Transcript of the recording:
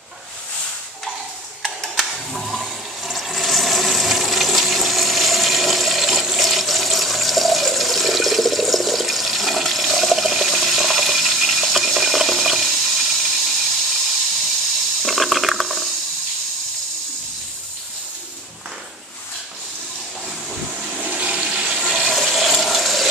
(no speech)